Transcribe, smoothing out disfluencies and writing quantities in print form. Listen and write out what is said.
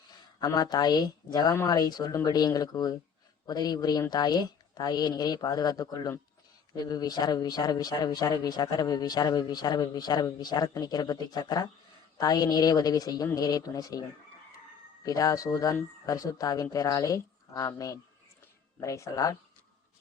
அம்மா தாயே, ஜெபமாலை சொல்லும்படி எங்களுக்கு உதவி புரியும் தாயே. தாயே, நீரே பாதுகாத்துக் கொள்ளும். விஷார விஷார விஷார விஷார விஷக்கர விஷார விஷார விஷார விஷாரத்து நிற்கிற பத்தி சக்கரா. தாயே, நீரே உதவி செய்யும், நீரே துணை செய்யும். பிதா சூதன் பரிசுத்தாவின் பேராலே ஆமேன். Praise the Lord.